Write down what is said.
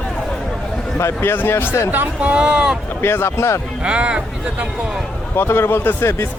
ভাই, পেঁয়াজ নিয়ে আসছেন? দাম কম। পেঁয়াজ আপনার? হ্যাঁ, পিসের দাম কম। কত করে বলতেছে? বীজ?